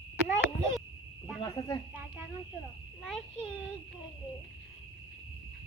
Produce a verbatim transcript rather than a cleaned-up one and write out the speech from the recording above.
পুকুরে মাছ আছে?